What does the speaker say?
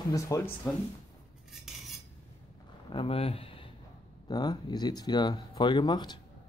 Das Holz drin. Einmal da, ihr seht es wieder voll gemacht.